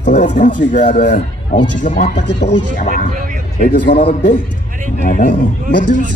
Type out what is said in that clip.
A little coochie grab there. They just went on a date. I know. Medusa.